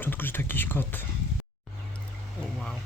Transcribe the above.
Początku, że to jakiś kot. O, wow.